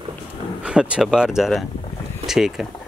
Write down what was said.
अच्छा, बाहर जा रहा है, ठीक है।